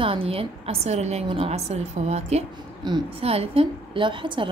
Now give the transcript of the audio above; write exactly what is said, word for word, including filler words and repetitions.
ثانيا عصير الليمون أو عصير الفواكه. ثالثا لوحة.